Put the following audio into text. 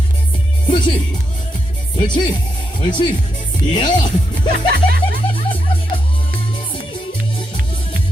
그렇지. 그렇지. 그렇지. 이야.